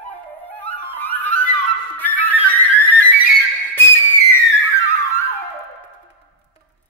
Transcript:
(no speech)